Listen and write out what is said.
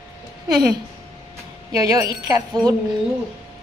นี่โยโย่ eat cat food.